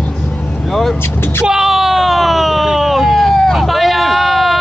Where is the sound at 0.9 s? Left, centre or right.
Left.